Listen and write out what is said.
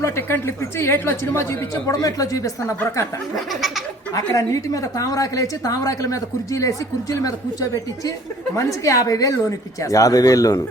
టిక్కెట్లు ఇప్పించి ఏట్లో సినిమా చూపించి బుడమేట్లో చూపిస్తున్న బుర్రకథ. అక్కడ నీటి మీద తామరాకులేసి, తామరాకుల మీద కుర్చీలేసి, కుర్చీల మీద కూర్చోబెట్టించి మనిషికి 50,000 లోన్ ఇప్పించేస్తారు. 50,000 లోను.